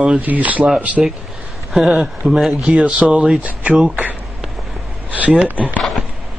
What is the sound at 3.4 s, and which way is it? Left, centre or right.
Speech, right.